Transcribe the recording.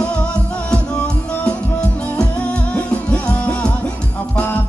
นนอนน้องคนแล เอาฝาก